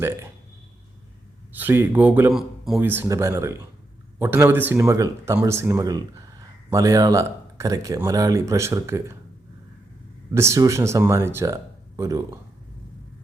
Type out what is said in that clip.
ശ്രീ ഗോകുലം മൂവീസിന്റെ ബാനറിൽ ഒട്ടനവധി സിനിമകൾ, തമിഴ് സിനിമകൾ മലയാള കരയ്ക്ക്, മലയാളി പ്രേക്ഷകർക്ക് ഡിസ്ട്രിബ്യൂഷൻ സമ്മാനിച്ച ഒരു.